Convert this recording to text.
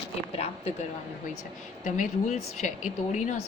એ પ્રાપ્ત કરવાનું હોય છે. તમે રૂલ્સ છે એ તોડી ન.